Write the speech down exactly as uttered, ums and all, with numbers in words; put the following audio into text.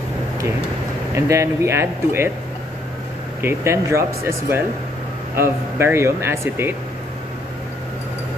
Okay, and then we add to it, okay, ten drops as well of barium acetate.